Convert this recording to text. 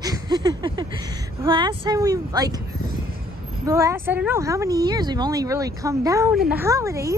Last time we, like, the last, I don't know how many years, we've only really come down in the holidays.